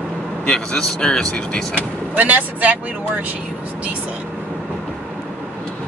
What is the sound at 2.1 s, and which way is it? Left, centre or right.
Speech, right.